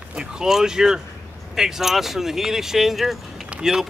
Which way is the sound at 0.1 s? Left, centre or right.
Centre.